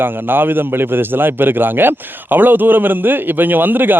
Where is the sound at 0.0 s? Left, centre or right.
Right.